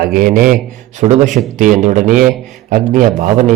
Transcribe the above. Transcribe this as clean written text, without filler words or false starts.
ಹಾಗೇನೇ ಸುಡುವ ಶಕ್ತಿ ಎಂದೊಡನೆಯೇ ಅಗ್ನಿಯ ಭಾವನೆ.